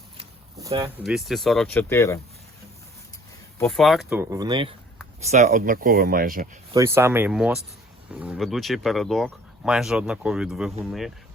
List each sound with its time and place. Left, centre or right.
0.2 s a sound: centre
1.0 s speech: centre
3.6 s speech: centre; by 6.6 s right
6.7 s speech: centre